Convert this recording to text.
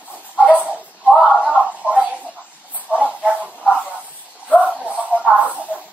我一齊好啦，我哋今日唔討論呢條問題，討論而家個研究啦。如果唔用個大會程序。